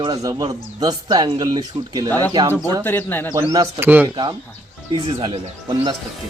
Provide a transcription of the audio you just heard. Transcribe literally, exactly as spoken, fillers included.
एवढा जबरदस्त अँगलने शूट केलेला आहे की आमचं बोट तर येत नाही ना? पन्नास टक्के काम इझी झालेलं आहे, पन्नास टक्के.